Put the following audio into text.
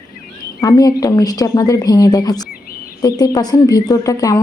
আমি একটা মিষ্টি আপনাদের ভেঙে দেখাচ্ছি, দেখতেই পাচ্ছেন ভিতরটা কেমন।